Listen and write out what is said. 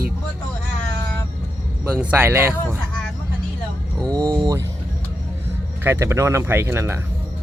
บ่ต้องอาบ เบิ่งใส่แล้ว สะอาดมันก็ดีแล้ว โอ้ย ใครแต่ไปนอนน้ำไผ่แค่นั้นล่ะ